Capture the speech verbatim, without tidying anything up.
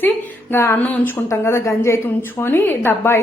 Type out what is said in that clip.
ఇంకా అన్నం ఉంచుకుంటాం కదా, గంజి అయితే ఉంచుకొని డబ్బా.